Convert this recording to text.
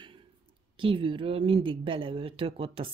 Kívülről mindig beleöltök ott a